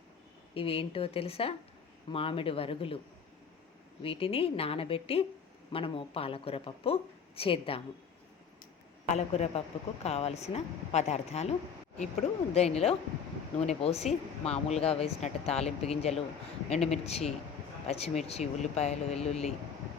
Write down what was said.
ఇవేంటో తెలుసా? మామిడి వరుగులు. వీటిని నానబెట్టి మనము పాలకూర పప్పు చేద్దాము. పాలకూర పప్పుకు కావలసిన పదార్థాలు. ఇప్పుడు దీనిలో నూనె పోసి మామూలుగా వేసినట్టు తాలింపు గింజలు, ఎండుమిర్చి, పచ్చిమిర్చి, ఉల్లిపాయలు, వెల్లుల్లి.